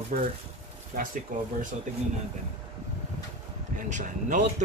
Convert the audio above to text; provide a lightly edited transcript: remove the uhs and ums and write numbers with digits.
Cover, plastic cover. So, tignan natin. Ayan siya. Note.